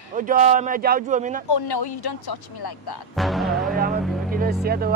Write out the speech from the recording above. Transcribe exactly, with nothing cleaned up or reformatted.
Ó jọ ọmọ ẹja ojú omi náà. Oh no, you don't touch me like that. Ọ̀rẹ́ àwọn obìnrin, kí ló ṣe é tó?